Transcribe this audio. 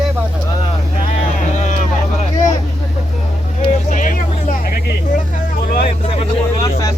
बोलवा, साहेबांना बोलवा.